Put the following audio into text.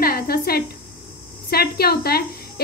आया था set. Set क्या होता है?